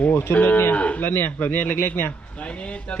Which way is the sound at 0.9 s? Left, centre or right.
Left.